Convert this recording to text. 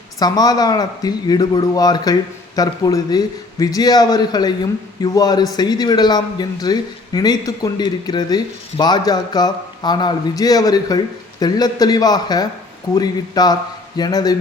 சமாதானத்தில் ஈடுபடுவார்கள். தற்பொழுது விஜய் அவர்களையும் இவ்வாறு செய்துவிடலாம் என்று நினைத்து கொண்டிருக்கிறது பாஜக. ஆனால் விஜய் அவர்கள் தெள்ளத்தெளிவாக கூறிவிட்டார், எனது